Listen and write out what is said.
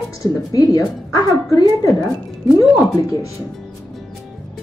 Next, in the PDF, I have created a new application.